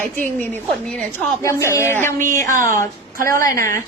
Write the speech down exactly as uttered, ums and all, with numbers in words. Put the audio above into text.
จริงนี่นี่คนนี้เนี่ยชอบ ยังมี พูดเสร็จเลยอะ ยังมีเอ่อเขาเรียกว่าอะไรนะ